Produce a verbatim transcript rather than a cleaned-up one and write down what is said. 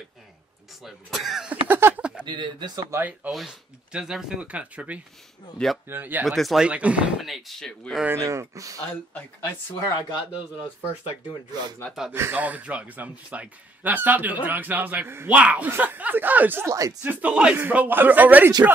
Like, mm, and slammed the door. Dude, this light always does everything look kind of trippy. Yep. You know, yeah. like, With this light? Like illuminates shit weird. Like, I know. I like I swear I got those when I was first like doing drugs, and I thought this was all the drugs. And I'm just like, and I stopped doing the drugs, and I was like, wow. It's like, oh, it's just lights. Just the lights, bro. Why was I They're already doing the drugs?